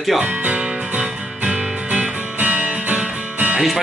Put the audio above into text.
Aqui, ó. A gente vai